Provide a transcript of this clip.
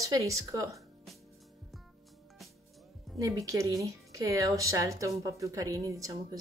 Trasferisco nei bicchierini che ho scelto un po' più carini, diciamo così.